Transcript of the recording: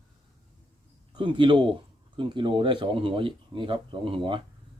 ครึ่งกิโลครึ่งกิโลได้สองหัวนี่ครับสองหัว